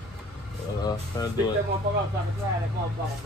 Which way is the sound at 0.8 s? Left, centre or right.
Centre.